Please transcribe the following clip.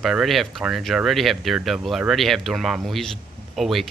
I already have Carnage. I already have Daredevil. I already have Dormammu. He's awake.